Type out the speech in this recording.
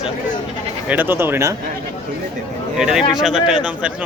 এটা তোতাপুরি না? এটারই 20,000 টাকা দাম চাইছিল।